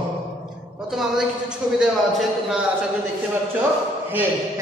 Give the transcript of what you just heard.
প্রথমে আমাদের কিছু ছবি দেওয়া আছে, তোমরা আশা করি দেখতে পাচ্ছ। হেড।